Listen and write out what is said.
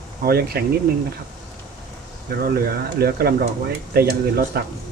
อ๋อยังแข็งนิดนึงนะครับ เดี๋ยวเราเหลือกระหล่ำดอกไว้ แต่อย่างอื่นเราตัก